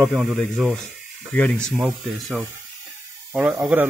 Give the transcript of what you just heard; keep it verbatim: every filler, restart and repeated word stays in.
Dropping onto the exhaust, creating smoke there. So, all right, I've got a